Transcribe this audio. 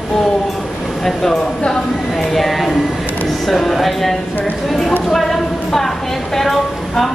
Pong ito. Ayan. So, ayan, sir. So, hindi ko po alam kung bakit, pero